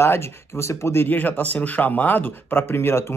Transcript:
Que você poderia já estar sendo chamado para a primeira turma.